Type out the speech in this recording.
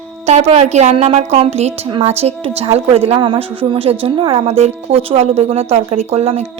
তারপর আর কি রান্না আমার কমপ্লিট। মাছে একটু ঝাল করে দিলাম আমার শ্বশুরমশাইয়ের জন্য, আর আমাদের কচু আলু বেগুনের তরকারি করলাম একটু।